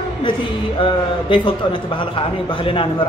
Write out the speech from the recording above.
ነቲ ዘይፈልጦ ነቲ ባህሊ ከዓኒ ባህልና።